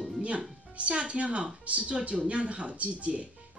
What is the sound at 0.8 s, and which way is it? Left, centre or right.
Speech, right.